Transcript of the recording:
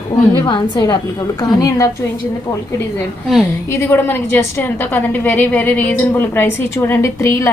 Only one side applicable. కానీ ఇందాక చూపించింది పోల్కి డిజైన్. ఇది కూడా మనకి జస్ట్ ఎంత కదండి, very very reasonable price. ఇది చూడండి, త్రీ.